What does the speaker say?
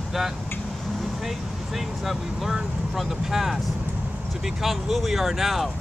That we take the things that we've learned from the past to become who we are now.